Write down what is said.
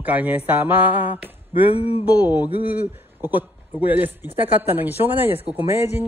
かげさま、文房具、ここ、床屋です。行きたかったのにしょうがないです。ここ名人。